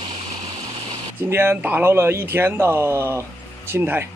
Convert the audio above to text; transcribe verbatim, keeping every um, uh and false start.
今天打捞了一天的青苔。